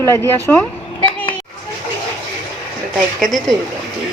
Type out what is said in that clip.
চুলাই দিয়ে আসুন। ঢাইকা দিতে হইব।